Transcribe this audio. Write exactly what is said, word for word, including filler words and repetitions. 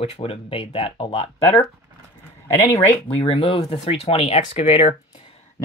Which would have made that a lot better. At any rate, we removed the three twenty excavator.